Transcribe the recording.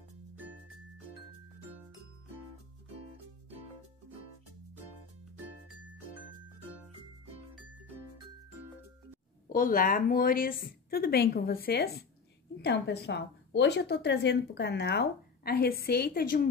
Olá, amores! Tudo bem com vocês? Então, pessoal, hoje eu tô trazendo pro canal a receita de um